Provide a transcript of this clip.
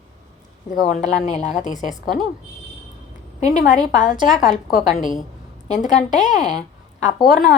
ఇదిగో ఉండలన్నీ ఇలాగా తీసేసుకొని పిండి మరీ పలచగా కలుపుకోకండి, ఎందుకంటే ఆ పూర్ణం.